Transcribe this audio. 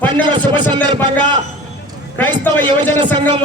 పండుగ శుభ సందర్భంగా క్రైస్తవ యువజన సంఘం.